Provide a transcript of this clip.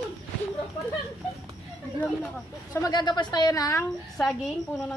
So magagapas tayo ng saging, puno ng